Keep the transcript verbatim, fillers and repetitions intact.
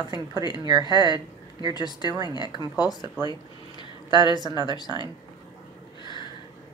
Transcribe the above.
Nothing put it in your head. You're just doing it compulsively. That is another sign.